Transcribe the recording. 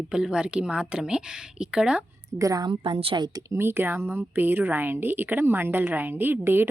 People వారికి మాత్రమే. ఇక్కడ గ్రామ పంచాయతీ, మీ గ్రామం పేరు రాయండి. ఇక్కడ మండల్ రాయండి. డేట్.